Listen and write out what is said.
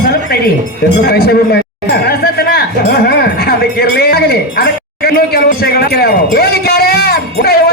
ಸ್ವಲ್ಪ ತಡಿ. ಹೆಸರು ಕಳಿಸೇ ಬಿಡ್ಲ. ಕಳ್ಸತನ. ಹಾ ಹಾ. ಅದಕ್ಕಿರ್ಲಿ. ಆಗಲಿ. ಅದಕ್ಕೆ ಕೆಲವು ವಿಷಯಗಳ ಕೇಳ್ಯಾರ. ಏನ್ ಕ್ಯಾರೆ?